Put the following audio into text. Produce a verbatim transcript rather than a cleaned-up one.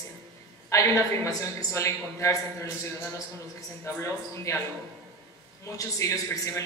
Hay una afirmación que suele encontrarse entre los ciudadanos con los que se entabló un diálogo. Muchos sirios perciben.